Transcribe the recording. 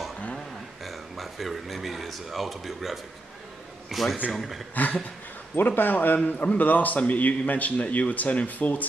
My favorite, maybe it's autobiographic. Great song. What about, I remember last time you mentioned that you were turning 40.